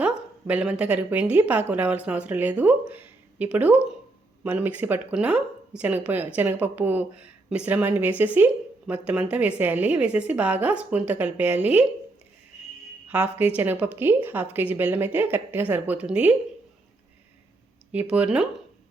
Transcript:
బెల్లం అంతా కరిగిపోయింది, పాకం రావాల్సిన అవసరం లేదు. ఇప్పుడు మనం మిక్సీ పట్టుకున్న శనగపప్పు మిశ్రమాన్ని వేసేసి మొత్తం అంతా వేసేయాలి. వేసేసి బాగా స్పూన్తో కలిపేయాలి. హాఫ్ కేజీ శనగపప్పుకి హాఫ్ కేజీ బెల్లం అయితే కరెక్ట్గా సరిపోతుంది. ఈ పూర్ణం.